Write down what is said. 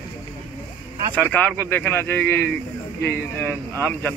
सरकार को देखना चाहिए कि आम जनता।